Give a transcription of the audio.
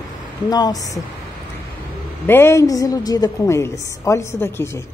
Nossa, bem desiludida com eles. Olha isso daqui, gente.